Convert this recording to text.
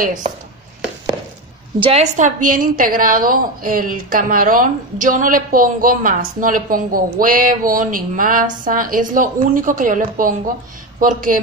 Esto. Ya está bien integrado el camarón. Yo no le pongo más, no le pongo huevo ni masa. Es lo único que yo le pongo porque